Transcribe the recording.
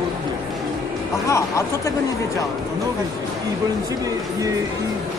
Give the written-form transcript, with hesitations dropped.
Aha, a to tego nie wiedziałem. No widzisz, i ciebie i.